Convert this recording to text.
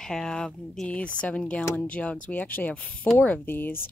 Have these 7-gallon jugs. We actually have 4 of these.